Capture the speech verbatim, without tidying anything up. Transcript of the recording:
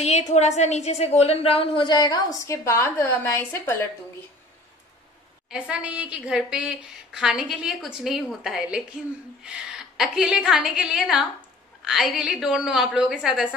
ये थोड़ा सा नीचे से गोल्डन ब्राउन हो जाएगा, उसके बाद मैं इसे पलट दूंगी। ऐसा नहीं है कि घर पे खाने के लिए कुछ नहीं होता है, लेकिन अकेले खाने के लिए ना, I really don't know आप लोगों के साथ ऐसा।